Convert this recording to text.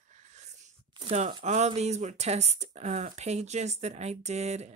So all these were test pages that I did.